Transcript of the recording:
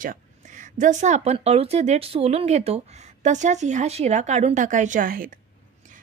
जसं आपण अळूचे देठ सोलून घेतो तशाच ह्या शिरा काढून टाकायच्या आहेत.